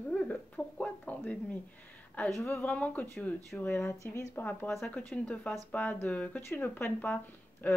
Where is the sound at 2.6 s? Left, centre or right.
Centre.